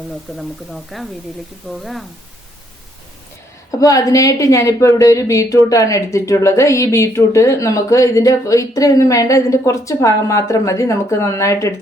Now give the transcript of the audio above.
നമുക്ക് നോക്കാം, വീഡിയോയിലേക്ക് പോകാം. അപ്പോൾ അതിനായിട്ട് ഞാനിപ്പോൾ ഇവിടെ ഒരു ബീട്രൂട്ടാണ് എടുത്തിട്ടുള്ളത്. ഈ ബീട്രൂട്ട് നമുക്ക് ഇതിന്റെ ഇത്രയൊന്നും വേണ്ട, ഇതിന്റെ കുറച്ച് ഭാഗം മാത്രം മതി. നമുക്ക് നന്നായിട്ട് എടുത്ത്